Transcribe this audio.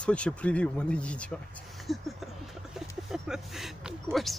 Сочі привів, мене їдять. Також.